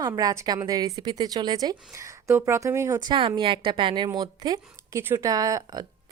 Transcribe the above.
আমরা আজকে আমাদের রেসিপিতে চলে যাই। তো প্রথমেই হচ্ছে আমি একটা প্যানের মধ্যে কিছুটা